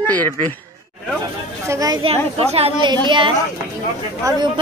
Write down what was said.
फिर भी। तो गाइस यहाँ पे प्रसाद ले लिया है, अभी ऊपर।